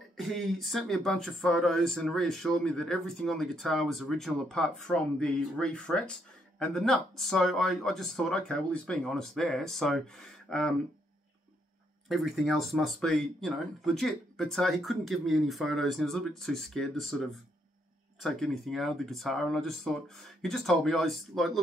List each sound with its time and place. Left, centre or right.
0.2 s speech: centre
12.1 s speech: centre
18.2 s speech: centre